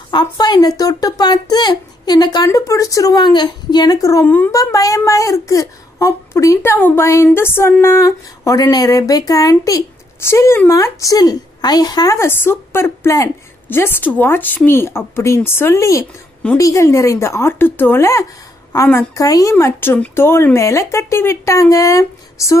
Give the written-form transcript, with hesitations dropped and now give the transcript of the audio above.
அப்பா என்னை தொட்டு பார்த்து என்னை கண்டுபிடிச்சிருவாங்க, எனக்கு ரொம்ப பயமா இருக்கு அப்படின்ட்டு அவன் பயந்து சொன்னான். உடனே Rebecca aunty, சில்மா chill, I have a super plan, just watch me அப்படின்னு சொல்லி முடிகள் நிறைந்த ஆட்டுத்தோலை அவன் கை மற்றும் தோல் மேல கட்டி விட்டாங்க.